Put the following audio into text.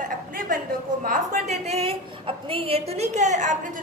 अपने बंदों को माफ़ कर देते हैं। अपने ये तो नहीं कि आपने।